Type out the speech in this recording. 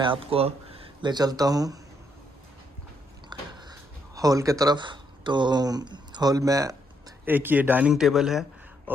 मैं आपको ले चलता हूँ हॉल के तरफ। तो हॉल में एक ये डाइनिंग टेबल है।